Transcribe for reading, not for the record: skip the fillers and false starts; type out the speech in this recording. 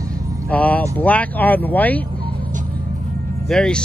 Black on white. Very